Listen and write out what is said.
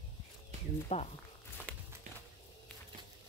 Yun pa.